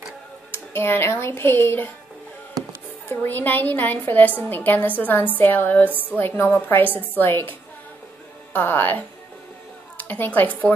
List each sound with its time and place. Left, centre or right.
0.5 s speech: left
3.1 s a woman's voice: left
8.5 s a woman's voice: left